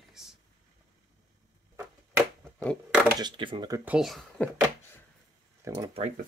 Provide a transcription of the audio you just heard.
Oh, I'll just give him a good pull. Don't want to break the